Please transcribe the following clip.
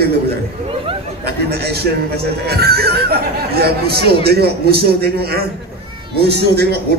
Tu macam. Tapi nak action pasal tak kan. Biar musuh tengok, musuh tengok ah. Musuh tengok.